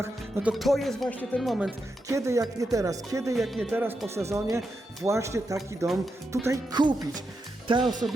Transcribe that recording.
No to to jest właśnie ten moment. Kiedy jak nie teraz, kiedy jak nie teraz po sezonie właśnie taki dom tutaj kupić. Ta osoba.